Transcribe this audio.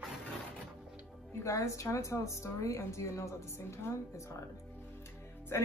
You guys, trying to tell a story and do your nails at the same time is hard. So